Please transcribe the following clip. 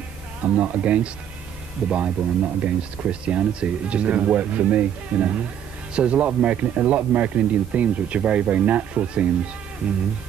I'm not against the Bible, I'm not against Christianity. It just didn't work for me. So there's a lot of American Indian themes which are very, very natural themes.